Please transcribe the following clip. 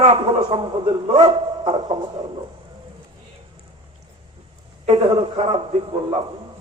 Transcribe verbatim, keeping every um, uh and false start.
খারাপ হলো সম্পদের লোভ আর ক্ষমতার লোভ। এটা হলো খারাপ দিক বললাম।